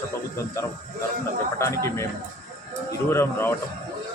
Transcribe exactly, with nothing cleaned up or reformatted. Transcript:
ప్రభుత్వం తరఫు తరఫున చెప్పడానికి మేము ఇరువురం రావటం.